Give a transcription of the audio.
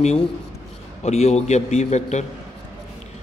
Mu और ये हो गया बी वेक्टर।